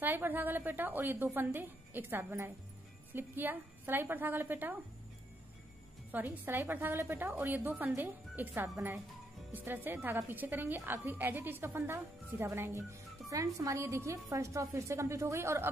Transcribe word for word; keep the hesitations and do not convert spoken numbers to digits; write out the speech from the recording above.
सिलाई पर धागा लपेटा और ये दो फंदे एक साथ बनाए, स्लिप किया, सिलाई पर धागा लपेटा, सॉरी सिलाई पर धागा लपेटा और ये दो फंदे एक साथ बनाए। इस तरह से धागा पीछे करेंगे, आखिरी as it is का फंदा सीधा बनाएंगे। तो फ्रेंड्स हमारी ये देखिए फर्स्ट रो फिर से कंप्लीट हो गई। और अब।